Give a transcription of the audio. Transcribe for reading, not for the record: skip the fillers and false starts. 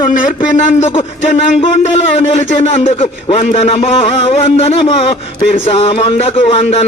నేర్పినందుకు, జనం గుండెలో నిలిచినందుకు వందనమో వందనమో బిర్సా ముండకు వందన.